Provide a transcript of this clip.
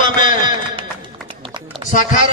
ଆମେ ଶାଖାର।